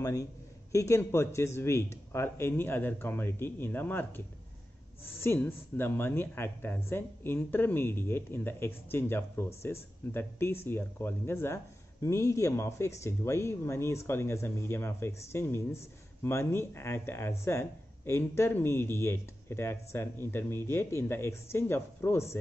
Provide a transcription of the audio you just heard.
Money, he can purchase wheat or any other commodity in the market. Since the money acts as an intermediate in the exchange of process, that is we are calling as a medium of exchange. Why money is calling as a medium of exchange means money act as an intermediate. It acts as an intermediate in the exchange of process.